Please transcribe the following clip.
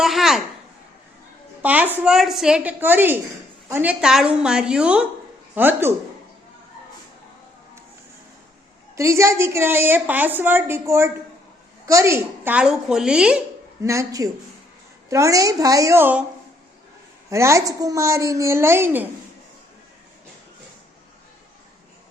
બહાર password set કરી અને તાળું માર્યું હતું. ત્રીજા દીકરાએ પાસવર્ડ ડીકોડ કરી તાળું ખોલી નાખ્યું. ત્રણેય ભાઈઓ રાજકુમારીને લઈને.